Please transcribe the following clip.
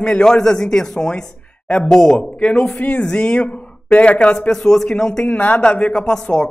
Melhores das intenções é boa, porque no finzinho pega aquelas pessoas que não tem nada a ver com a paçoca.